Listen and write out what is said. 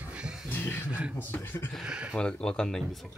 まだわかんないんで先。